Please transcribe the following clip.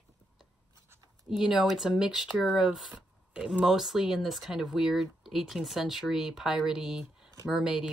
You know, it's a mixture of mostly in this kind of weird 18th century piratey, mermaidy